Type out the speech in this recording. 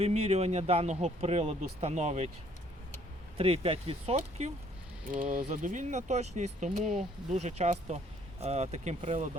Вимірювання даного приладу становить 3-5%, задовільна точність, тому дуже часто таким приладом.